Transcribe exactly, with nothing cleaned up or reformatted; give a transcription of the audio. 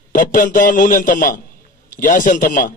పప్పు ఎంత, నూనె ఎంతమ్మా, గ్యాస్ ఎంతమ్మా?